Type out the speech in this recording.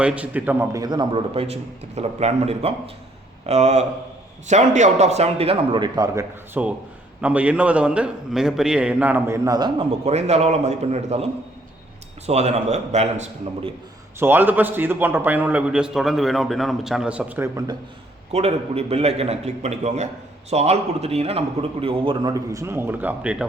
பயிற்சி திட்டம் அப்படிங்கிறது நம்மளோட பயிற்சி திட்டத்தில் பிளான் பண்ணியிருக்கோம். 70 out of 70 தான் நம்மளுடைய டார்கெட். ஸோ நம்ம எண்ணுவதை வந்து மிகப்பெரிய என்ன நம்ம என்ன தான் நம்ம குறைந்த அளவில் மதிப்பெண் எடுத்தாலும் ஸோ அதை நம்ம பேலன்ஸ் பண்ண முடியும். So all the best. இது போன்ற பயனுள்ள வீடியோஸ் தொடர்ந்து வேணும் அப்படின்னா நம்ம சேனலை சப்ஸ்கிரைப் பண்ணிட்டு கூட இருக்கக்கூடிய பெல் ஐக்கனை கிளிக் பண்ணிக்கோங்க. ஸோ ஆல் கொடுத்துட்டீங்கன்னா நம்ம கொடுக்கக்கூடிய ஒவ்வொரு நோட்டிஃபிகேஷனும் உங்களுக்கு அப்டேட்டாக.